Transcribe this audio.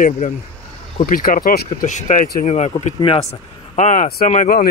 Блин, купить картошку, то считайте, не знаю, купить мясо. А, самое главное,